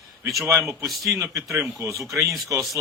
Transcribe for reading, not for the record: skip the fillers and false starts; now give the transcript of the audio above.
Відчуваємо постійну підтримку з українського.